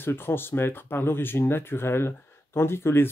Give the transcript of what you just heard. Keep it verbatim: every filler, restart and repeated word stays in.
Se transmettre par l'origine naturelle, tandis que les